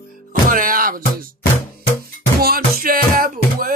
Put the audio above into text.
Honey, I was just one step away.